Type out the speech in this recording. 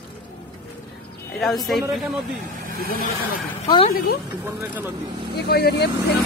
ଏଇଟା ହଉଛି ସେଇ ସୁବର୍ଣ୍ଣରେଖା ନଦୀ, ସୁବର୍ଣ୍ଣରେଖା ନଦୀ। ହଁ, ଦେଖୁ। ସୁବର୍ଣ୍ଣରେଖା ନଦୀ। କିଏ କହିପାରିବେ?